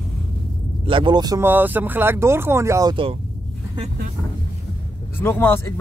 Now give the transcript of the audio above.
Lijkt wel of ze me gelijk door gewoon die auto. Dus nogmaals, ik